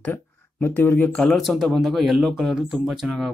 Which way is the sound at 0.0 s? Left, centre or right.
Left.